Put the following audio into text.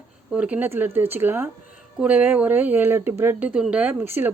ஒரு கிண்ணத்தில் எடுத்து வச்சுக்கலாம். கூடவே ஒரு 7-8 ப்ரெட்டு துண்டை மிக்சியில்.